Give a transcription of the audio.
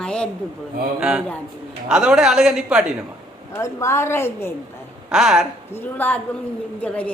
அயர்ந்து போய். அதோட அழுக நிப்பாட்டினுமா? ஒரு வாரம் இல்லை இப்ப. ஆர்? திருவிழாக்கும் இந்த வரை.